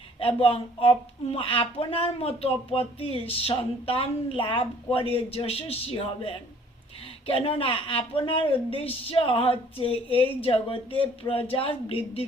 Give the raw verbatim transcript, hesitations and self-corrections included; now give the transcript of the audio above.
এবং আপনার মতো পতি সন্তান লাভ করে যশস্বী হবেন। কেননা আপনার উদ্দেশ্য হচ্ছে এই জগতে প্রজা বৃদ্ধি।